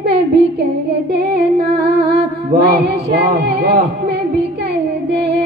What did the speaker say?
में भी कह देना, महशर में भी कह।